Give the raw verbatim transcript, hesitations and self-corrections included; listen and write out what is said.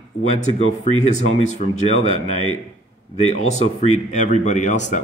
Went to go free his homies from jail that night. They also freed everybody else that